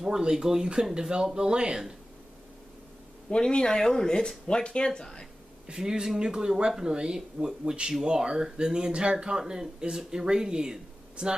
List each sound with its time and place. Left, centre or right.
0.0 s speech: centre
3.3 s speech: left
5.7 s speech: centre
7.4 s speech: centre
8.0 s speech: right